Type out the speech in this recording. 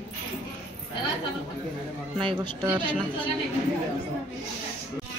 Mai kosto aro na.